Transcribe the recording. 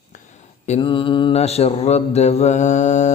ഇന്ന ശർറദ്ദവാബി.